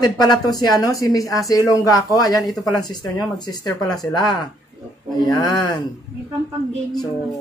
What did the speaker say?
Pala to si ano, si Ilongga ako. Ayan, ito pala ang sister niya. Mag-sister pala sila. Ayan. May pampangganyan. So,